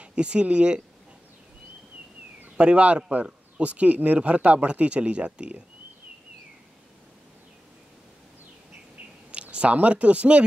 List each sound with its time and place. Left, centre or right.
0.0 s speech: right
2.5 s speech: right
9.3 s speech: right